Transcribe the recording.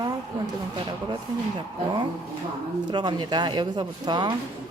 두 번째 손가락으로 텐션 잡고 들어갑니다. 여기서부터.